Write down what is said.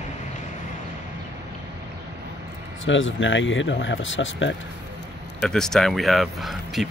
So as of now, you don't have a suspect? At this time, we have people.